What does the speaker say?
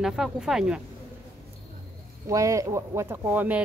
Inafaa kufanywa, watakuwa wame.